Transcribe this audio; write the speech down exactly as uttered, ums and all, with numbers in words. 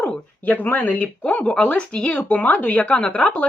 Як в мене lip combo, але з тією помадою, яка натрапилась.